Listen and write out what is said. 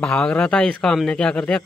भाग रहा था, इसका हमने क्या कर दिया,